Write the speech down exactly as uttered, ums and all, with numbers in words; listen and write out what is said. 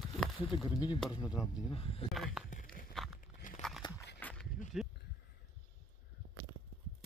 इत्थे ते गर्मी च बर्फ नजर आंदी है ना।